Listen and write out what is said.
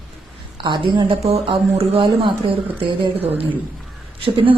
ആദ്യം കണ്ടപ്പോൾ ആ മുറിവാല് മാത്രമേ ഒരു പ്രത്യേകതയായിട്ട് തോന്നിയുള്ളൂ. പക്ഷെ പിന്നെ